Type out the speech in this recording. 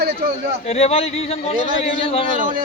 Referee decision.